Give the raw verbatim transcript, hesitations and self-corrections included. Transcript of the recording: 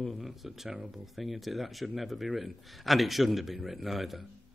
Oh, that's a terrible thing, isn't it? That should never be written. And it shouldn't have been written either.